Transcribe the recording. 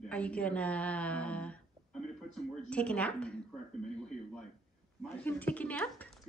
Are you gonna take a nap? Are you gonna take a nap?